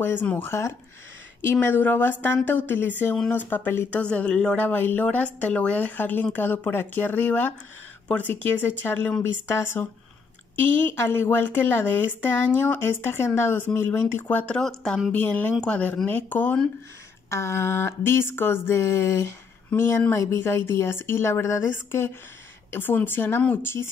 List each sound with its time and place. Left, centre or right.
0.0 s a woman's voice: left; by 4.6 s centre
4.6 s a woman's voice: left
9.5 s a woman's voice: left
14.6 s speech: centre
15.1 s a woman's voice: left
17.3 s speech: left
22.7 s a woman's voice: left